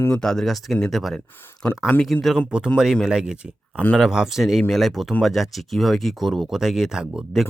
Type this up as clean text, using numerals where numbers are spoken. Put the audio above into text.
তাদের কাছ থেকে নিতে পারেন। কারণ আমি কিন্তু এরকম প্রথমবার এই মেলায় গেছি। আপনারা ভাবছেন এই মেলায় প্রথমবার যাচ্ছি, কীভাবে কী করবো, কোথায় গিয়ে থাকবো। দেখুন।